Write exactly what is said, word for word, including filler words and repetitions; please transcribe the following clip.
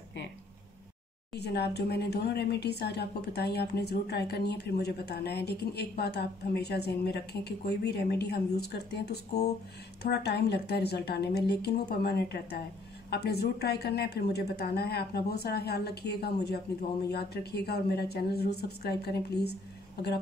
सकते हैं। जी जनाब, जो मैंने दोनों रेमेडीज़ आज आपको बताई, आपने ज़रूर ट्राई करनी है, फिर मुझे बताना है। लेकिन एक बात आप हमेशा ज़हन में रखें कि कोई भी रेमेडी हम यूज़ करते हैं तो उसको थोड़ा टाइम लगता है रिज़ल्ट आने में, लेकिन वो परमानेंट रहता है। आपने ज़रूर ट्राई करना है, फिर मुझे बताना है। अपना बहुत सारा ख्याल रखिएगा, मुझे अपनी दुआओं में याद रखिएगा और मेरा चैनल ज़रूर सब्सक्राइब करें प्लीज़। अगर आप।